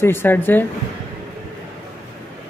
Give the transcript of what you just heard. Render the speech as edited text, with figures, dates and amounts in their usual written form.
इस साइड से।